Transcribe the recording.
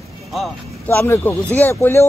হ্যাঁ। তো আপনি জিজ্ঞেস কইলেও।